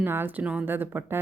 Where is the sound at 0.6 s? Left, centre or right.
Right.